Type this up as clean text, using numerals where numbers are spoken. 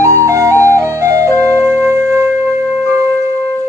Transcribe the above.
(no speech)